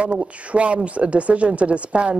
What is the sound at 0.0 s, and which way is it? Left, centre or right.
A man's voice, right.